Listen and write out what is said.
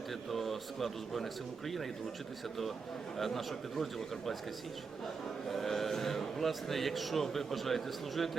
До складу Збройних сил України і долучитися до нашого підрозділу «Карпатська Січ». Власне, якщо ви бажаєте служити,